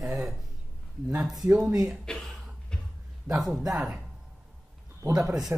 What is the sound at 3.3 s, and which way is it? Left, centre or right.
Speech, centre.